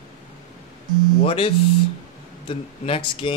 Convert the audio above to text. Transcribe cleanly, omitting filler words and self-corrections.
What if the next game